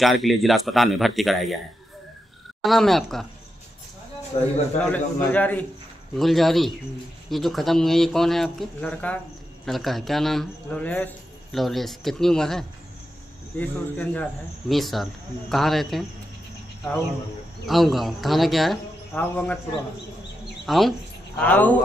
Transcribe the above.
उपचार के लिए जिला अस्पताल में भर्ती कराया गया है। क्या नाम है आपका? गुलजारी। गुलजारी। ये जो खत्म हुए ये कौन है आपके? लड़का। लड़का है, क्या नाम है? लवलेश। लवलेश। कितनी उम्र है? 20 उसके अंदाज है। 20 साल। कहाँ रहते हैं? आओ। आओ गाँव। थाना क्या है? आओ अंगदपुरा। आओ। आओ।